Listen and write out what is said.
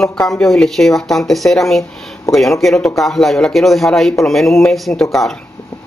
Unos cambios y le eché bastante Ceramill porque yo no quiero tocarla, yo la quiero dejar ahí por lo menos un mes sin tocar.